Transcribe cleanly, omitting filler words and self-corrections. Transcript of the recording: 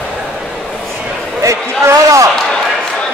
Hey, keep your head up.